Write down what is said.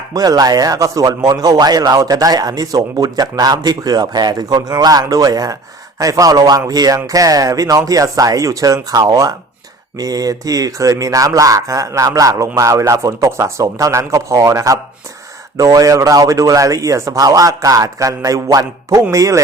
เมื่อไหร่ฮะก็สวดมนต์เข้าไว้เราจะได้อานิสงส์บุญจากน้ำที่เผื่อแผ่ถึงคนข้างล่างด้วยฮะให้เฝ้าระวังเพียงแค่พี่น้องที่อาศัยอยู่เชิงเขาอะ มีที่เคยมีน้ำหลากฮะน้ำหลากลงมาเวลาฝนตกสะสมเท่านั้นก็พอนะครับ โดยเราไปดูรายละเอียดสภาวะอากาศกันในวันพรุ่งนี้เลย